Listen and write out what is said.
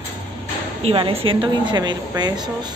Y vale 115.000 pesos.